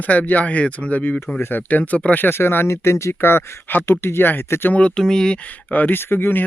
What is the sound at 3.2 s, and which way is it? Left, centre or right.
Speech, left.